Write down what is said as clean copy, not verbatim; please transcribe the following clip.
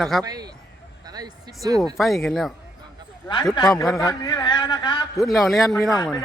ครับ สู้ไฟขึ้นแล้ว จุดพร้อมกันครับ จุดแล้วเลียนพี่น้องมัน